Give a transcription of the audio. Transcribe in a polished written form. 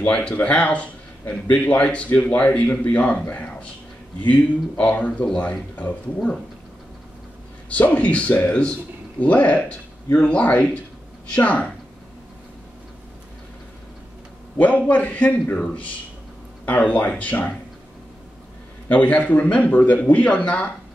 Light to the house, and big lights give light even beyond the house. You are the light of the world. So he says, let your light shine. Well, what hinders our light shining? Now we have to remember that we are not